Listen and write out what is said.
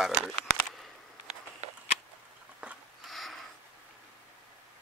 Of it.